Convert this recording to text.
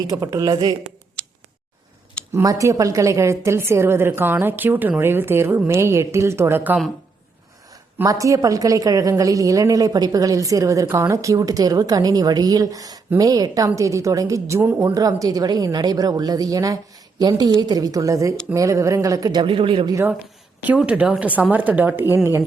அறிவிக்கப்பட்டுள்ளது. மத்திய பல்கலைக்கழகத்தில் சேருவதற்கான கியூட் நுழைவுத் தேர்வு மே 8இல் தொடக்கம். மத்திய பல்கலைக்கழகங்களில் இளநிலை படிப்புகளில் சேருவதற்கான கியூட் தேர்வு கணினி வழியில் மே 8ஆம் தேதி தொடங்கி ஜூன் 1ஆம் தேதி வரை நடைபெற உள்ளது என என்டிஏ தெரிவித்துள்ளது. மேலும் விவரங்களுக்கு www.cuet.samarth.in.